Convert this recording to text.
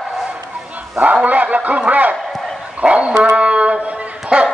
ครั้งแรกและครึ่งแรก ของหมู่ 6